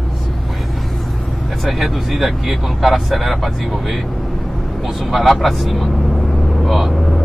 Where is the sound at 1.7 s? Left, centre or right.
Centre.